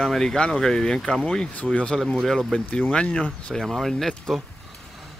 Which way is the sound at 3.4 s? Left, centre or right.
Centre.